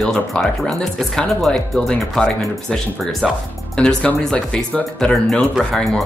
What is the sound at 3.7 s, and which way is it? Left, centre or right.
Speech, centre.